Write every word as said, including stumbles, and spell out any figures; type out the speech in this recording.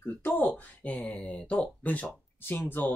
くと、えーと、文章。心臓。